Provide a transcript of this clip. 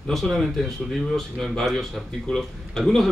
No solamente en su libro, sino en varios artículos, algunos de